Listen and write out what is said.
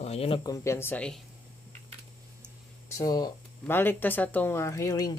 Oh, yun nagkumpiyansa eh. So, balik ta sa atong hearing.